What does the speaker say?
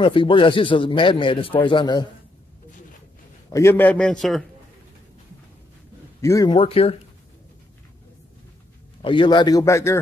Know if he works. I see it's a madman as far as I know. Are you a madman, sir? You even work here? Are you allowed to go back there?